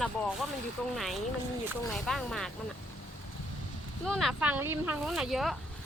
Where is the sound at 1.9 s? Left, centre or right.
Centre.